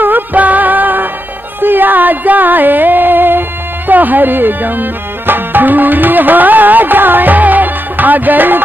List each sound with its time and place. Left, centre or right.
0.0 s music: right